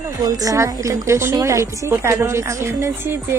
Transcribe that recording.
রাত বলছি না, এটা গোপনেই 3টের সময় এডিট রাখছি, করতে কারণ আমি বসেছি। শুনেছি যে।